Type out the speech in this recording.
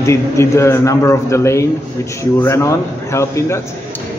Did the number of the lane which you ran on help in that?